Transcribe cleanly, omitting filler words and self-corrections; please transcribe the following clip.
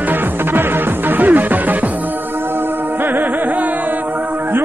Hey, hey, hey, hey.